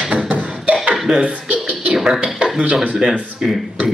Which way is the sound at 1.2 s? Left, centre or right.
Right.